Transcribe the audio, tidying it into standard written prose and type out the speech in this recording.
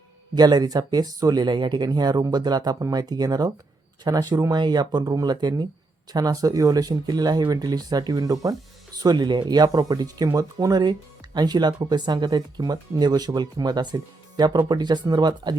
गॅलरीचा space सोडलेला आहे. या ठिकाणी ह्या रूमबद्दल आता आपण माहिती घेणार आहोत. छान अशी रूम आहे. या पण रूमला त्यांनी छान असं इव्होल्युशन केलेलं आहे. व्हेंटिलेशनसाठी विंडो पण सोडलेली आहे. या प्रॉपर्टीची किंमत ओनर आहे 80 लाख रुपये सांगत आहे. ती किंमत नेगोशिएबल किंमत असेल. या प्रॉपर्टीच्या संदर्भात अधिक.